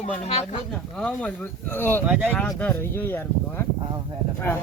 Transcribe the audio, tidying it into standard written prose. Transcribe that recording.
બને મજબૂત ને? હા, મજબૂત. મજા આવી? હા, ધરાઈ ગયો યાર હું તો, હા. હા, હેડો.